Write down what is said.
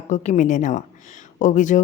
ভাগ্যকে মেনে নেওয়া। অভিযোগ।